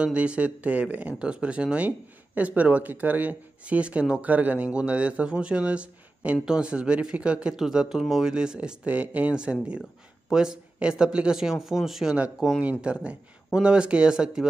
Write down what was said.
Dice TV. Entonces presiono ahí, espero a que cargue. Si es que no carga ninguna de estas funciones, entonces verifica que tus datos móviles esté encendido. Pues esta aplicación funciona con internet. Una vez que ya has activado